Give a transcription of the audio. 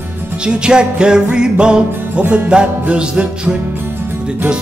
So you check every bulb, hope that that does the trick, but it doesn't.